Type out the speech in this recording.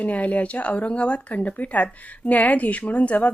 न्यायालयाच्या औरंगाबाद खंडपीठात न्यायाधीश म्हणून.